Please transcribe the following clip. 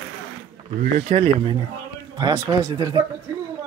Video क्या लिया मैंने? फास फास इधर।